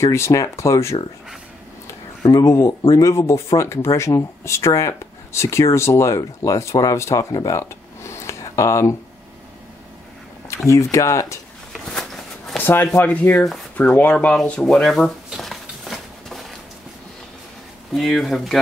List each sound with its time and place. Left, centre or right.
0.0 s speech: left
2.2 s speech: left
10.5 s speech: left
11.7 s a sound: centre
12.5 s speech: left; by 14.7 s centre
14.7 s speech: centre
15.2 s a sound: centre
17.9 s speech: centre